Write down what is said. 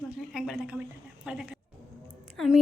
একবার দেখাবে, পরে দেখা। আমি।